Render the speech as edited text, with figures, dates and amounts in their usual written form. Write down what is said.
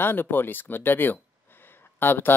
ንፖሊስ ክምደብ እዩ። ኣብታ።